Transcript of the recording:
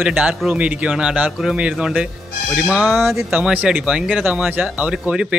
ഒരു ഡാർക്ക് റൂമിൽ ഇരിക്കുവാണ്. ആ ഡാർക്ക് റൂമിൽ ഇരുന്നുകൊണ്ട് ഒരുമാതിരി തമാശ അടി, ഭയങ്കര തമാശ. അവർക്ക് ഒരു